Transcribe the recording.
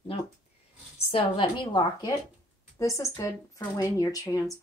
Nope. So let me lock it. This is good for when you're transporting.